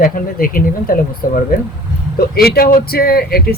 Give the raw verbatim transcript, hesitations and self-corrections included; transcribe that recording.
দেখালে দেখে নেবেন, তাহলে বুঝতে পারবেন। তো এইটা হচ্ছে একটি।